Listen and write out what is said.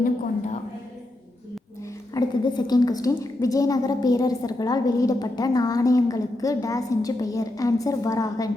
பெனுகொண்டா. அடுத்தது second question, Vijayanagara பேரரசர்களால் வெளியிடப்பட்ட நாணயங்களுக்கு days என்று பெயர். ஆன்சர் வராகன்.